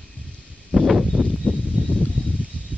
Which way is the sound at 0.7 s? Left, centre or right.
Centre.